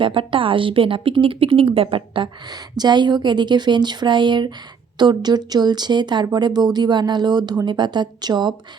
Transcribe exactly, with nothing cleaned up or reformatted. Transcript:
ব্যাপারটা আসবে না, পিকনিক পিকনিক ব্যাপারটা। যাই হোক, এদিকে ফ্রেঞ্চ ফ্রাইয়ের তোড়জোড় চলছে। তারপরে বৌদি বানালো ধনেপাতার চপ।